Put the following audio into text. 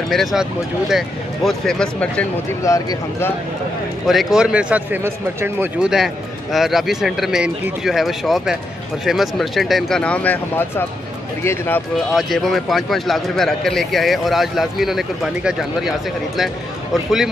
मेरे साथ मौजूद है बहुत फेमस मर्चेंट मोती बाज़ार के हमज़ा, और एक और मेरे साथ फेमस मर्चेंट मौजूद हैं राबी सेंटर में, इनकी जो है वो शॉप है और फेमस मर्चेंट है, इनका नाम है हमाद साहब। और ये जनाब आज जेबों में 5-5 लाख रुपए रख कर लेके आए और आज लाजमी इन्होंने कुर्बानी का जानवर यहाँ से ख़रीदना है और फुली।